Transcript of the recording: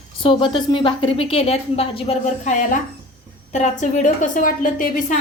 सोबतच मी भाकरी बी केल्यात भाजीबरोबर खायला. तर आजचं व्हिडिओ कसं वाटलं ते बी सांगा.